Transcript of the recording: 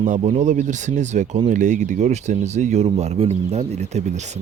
Abone olabilirsiniz ve konuyla ilgili görüşlerinizi yorumlar bölümünden iletebilirsiniz.